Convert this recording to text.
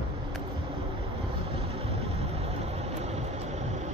(no speech)